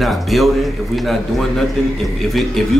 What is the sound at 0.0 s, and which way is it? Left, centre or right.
A man's voice, centre.